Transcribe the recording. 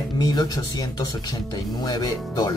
$1,889.